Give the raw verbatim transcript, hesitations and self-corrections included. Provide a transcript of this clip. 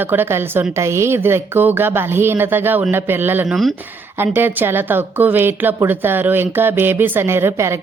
కూడా కలిసి ఉంటాయి. ఇది ఎక్కువగా బలహీనతగా ఉన్న పిల్లలను, అంటే చాలా తక్కువ వెయిట్లో పుడతారు, ఇంకా బేబీస్ అనేవి పెరగ.